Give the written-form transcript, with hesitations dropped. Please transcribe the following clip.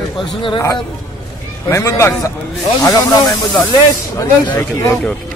Mahmood Bagh, Mahmood Bagh. Okay okay.